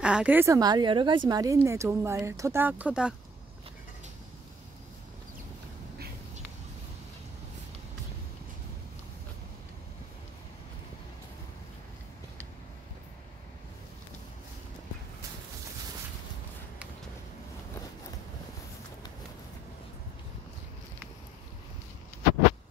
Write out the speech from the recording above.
아, 그래서 말 여러 가지 말이 있네. 좋은 말. 토닥토닥.